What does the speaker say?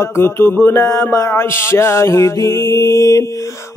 فاكتبنا مع الشاهدين.